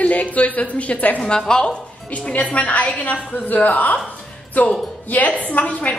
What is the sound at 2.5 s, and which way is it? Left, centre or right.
Speech, left.